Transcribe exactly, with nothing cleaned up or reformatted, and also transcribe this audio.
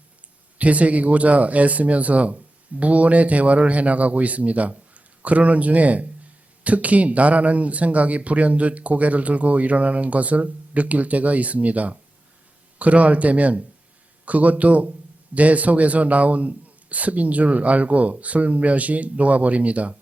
되새기고자 애쓰면서 무언의 대화를 해나가고 있습니다. 그러는 중에 특히 나라는 생각이 불현듯 고개를 들고 일어나는 것을 느낄 때가 있습니다. 그러할 때면 그것도 내 속에서 나온 습인 줄 알고 슬며시 놓아버립니다.